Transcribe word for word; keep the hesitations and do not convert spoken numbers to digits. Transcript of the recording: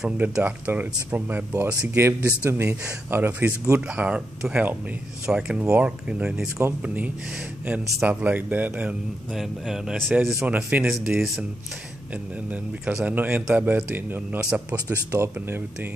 From the doctor, it's from my boss. He gave this to me out of his good heart to help me so I can work, you know, in his company and stuff like that. And and, and I say I just wanna finish this, and, and, and then because I know antibiotic, you're not supposed to stop and everything.